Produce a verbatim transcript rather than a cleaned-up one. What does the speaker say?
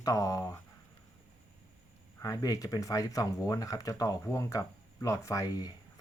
ต่อ high brake จะเป็นไฟ สิบสอง โวลต์นะครับ จะต่อพ่วงกับหลอดไฟ